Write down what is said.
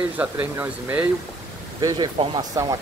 A 3 milhões e meio. Veja a informação aqui.